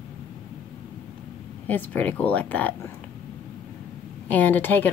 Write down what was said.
It's pretty cool like that. And to take it